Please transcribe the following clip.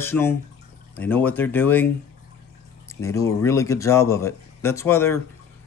They know what they're doing. And they do a really good job of it. That's why they're